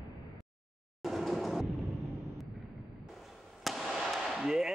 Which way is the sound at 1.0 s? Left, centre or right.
Centre.